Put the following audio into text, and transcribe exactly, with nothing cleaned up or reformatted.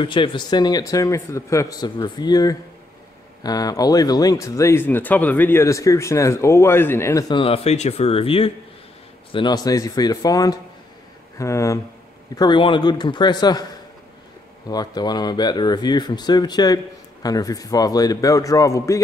Supercheap for sending it to me for the purpose of review. Uh, I'll leave a link to these in the top of the video description as always in anything that I feature for review, so they're nice and easy for you to find. Um, you probably want a good compressor, like the one I'm about to review from Supercheap, one hundred fifty-five litre belt drive or bigger.